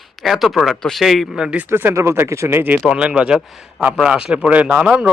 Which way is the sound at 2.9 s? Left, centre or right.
Right.